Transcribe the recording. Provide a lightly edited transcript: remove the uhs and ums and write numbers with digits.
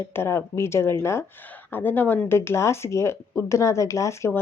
ಥರ ಬೀಜಗಳನ್ನ. ಅದನ್ನು ಒಂದು ಗ್ಲಾಸ್ಗೆ, ಉದ್ದನಾದ ಗ್ಲಾಸ್ಗೆ.